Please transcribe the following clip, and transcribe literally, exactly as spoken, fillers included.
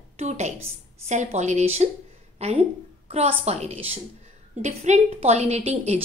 Two types, self pollination and cross pollination. Different pollinating agents.